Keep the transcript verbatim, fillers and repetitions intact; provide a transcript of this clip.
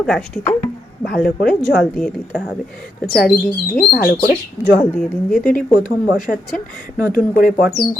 গাছটিতে ভালো করে জল দিয়ে দিতে হবে। তো চারিদিক দিয়ে ভালো করে জল দিয়ে দিন। যেহেতু এটি প্রথম বসাচ্ছেন, নতুন করে পটিং।